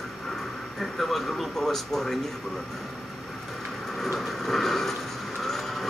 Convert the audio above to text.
Этого глупого спора не было бы.